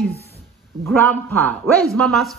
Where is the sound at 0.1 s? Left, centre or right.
Left.